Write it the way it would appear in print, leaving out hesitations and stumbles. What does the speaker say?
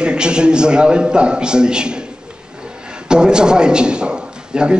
Krzyczeń i zażaleń? Tak, pisaliśmy. To wycofajcie to. Ja wiem,